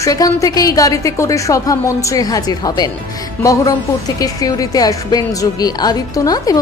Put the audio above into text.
সেখান থেকেই গাড়িতে করে সভা মঞ্চে হাজির হবেন। বহরমপুর থেকে সিউড়িতে আসবেন যোগী আদিত্যনাথ এবং।